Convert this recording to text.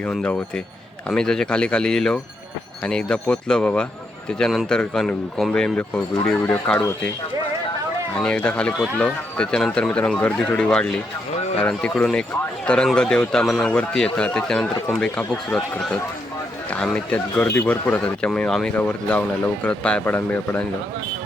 घेऊन जाऊ होते. आम्ही जसे खाली खाली येलो आणि एकदा पोचलो बाबा, त्याच्यानंतर कोंबे बिंबे व्हिडिओ व्हिडिओ काढू होते. आणि एकदा खाली पोचलो, त्याच्यानंतर मित्रांनो गर्दी थोडी वाढली, कारण तिकडून एक तरंग देवता म्हणून वरती येतात, त्याच्यानंतर कोंबे कापूक सुरुवात करतात. तर आम्ही त्यात गर्दी भरपूर होता, त्याच्यामुळे आम्ही काय वरती जाऊ नाही, लवकरच पाया पडान बिया पडान.